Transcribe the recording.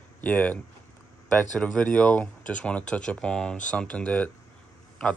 Yeah, back to the video. Just want to touch up on something that I